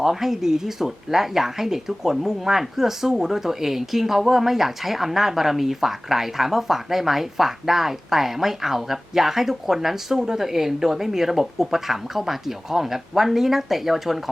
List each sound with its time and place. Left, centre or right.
0.0 s speech: centre